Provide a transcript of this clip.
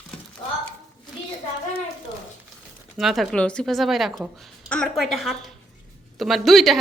ফ্রিজে জায়গা নাই তো। না থাকলো সিপা চাপাই রাখো। আমার কয়টা হাত? তোমার দুইটা।